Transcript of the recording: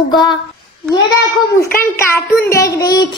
होगा। ये देखो मुस्कान कार्टून देख रही।